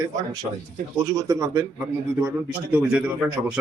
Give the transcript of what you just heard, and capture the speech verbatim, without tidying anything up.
সমস্যা নেই। অজু করতে পারবেন, হাত মুখ ধুতে পারবেন, বৃষ্টিতেও ভিজাতে পারবেন, সমস্যা।